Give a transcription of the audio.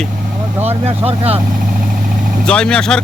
আমার ধর্মীয় সরকার। জয় মিয়া সরকার।